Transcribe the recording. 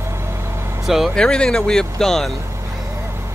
So everything that we have done.